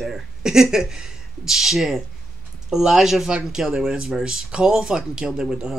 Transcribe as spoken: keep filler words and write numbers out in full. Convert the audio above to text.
There. Shit. Elijah fucking killed it with his verse. Cole fucking killed it with the hook.